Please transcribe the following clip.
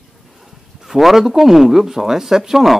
Fora do comum, viu, pessoal? É excepcional.